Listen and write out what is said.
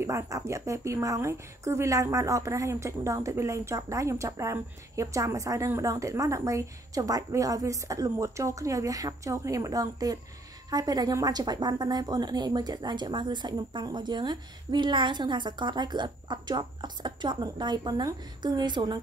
បានផ្អាប់រយៈពេល2ម៉ោងហើយគឺវាឡើងបានល្អប៉ុណ្ណាហើយខ្ញុំចុចម្ដងទៀតវាលែងជាប់ដែរខ្ញុំចាប់ដើមរៀបចំម្សៅនឹងម្ដងទៀតមកដើម្បីច្របាច់វាឲ្យវាស្អិតល្មួតចូលគ្នាឲ្យវាហាប់ចូលគ្នាម្ដងទៀតហើយពេលដែលខ្ញុំបានច្របាច់បានប៉ុណ្ណេះបងប្អូនអ្នកនេះឲ្យមើលជាក់ស្ដែងជាក់បានគឺសាច់នំប៉័ងរបស់យើងវាឡើងសឹងថាសកត់ហើយគឺអត់ជាប់អត់ស្អិតជាប់នឹងដៃប៉ុណ្ណឹងគឺងាយស្រួលនឹង។